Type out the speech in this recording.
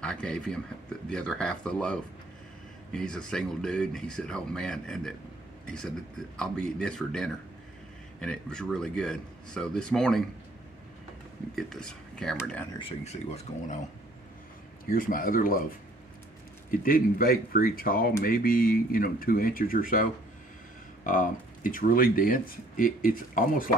I gave him the other half of the loaf. And he's a single dude, and he said, oh man, he said, I'll be eating this for dinner. And it was really good. So this morning, get this camera down here so you can see what's going on. Here's my other loaf. It didn't bake very tall, maybe, 2 inches or so. It's really dense. It's almost like